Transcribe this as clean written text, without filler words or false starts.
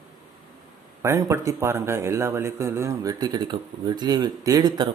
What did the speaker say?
பயன்படுத்தி பாருங்கள். எல்லா வேலைகளிலும் வெற்றி கிடைக்க, வெற்றியை தேடித்தர.